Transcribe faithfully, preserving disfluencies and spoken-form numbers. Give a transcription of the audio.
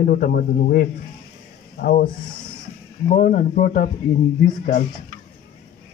Utamaduni wetu. I was born and brought up in this culture.